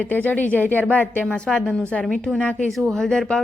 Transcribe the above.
તે ચડી જાય ત્યારબાદ તેમાં સ્વાદ અનુસાર મીઠું નાખીશું, હળદર પાવડર.